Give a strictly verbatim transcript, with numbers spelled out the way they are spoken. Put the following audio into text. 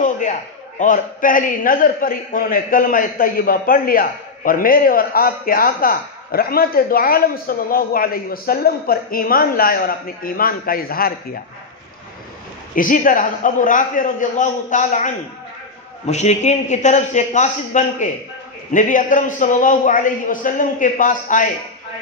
हो गया और पहली नज़र पर ही उन्होंने कलमा तय्यबा पढ़ लिया और मेरे और आपके आका रहमत दो आलम सल्लल्लाहु अलैहि वसल्लम पर ईमान लाए और अपने ईमान का इजहार किया। इसी तरह अबू राफ़ी रज़ियल्लाहु ताला अन्हु मुशरिकीन की तरफ से कासिद बन के नबी अकरम सल्लल्लाहु अलैहि वसल्लम के पास आए।